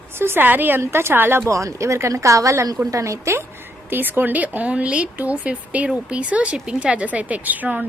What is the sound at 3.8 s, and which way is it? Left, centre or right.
A woman's voice, right.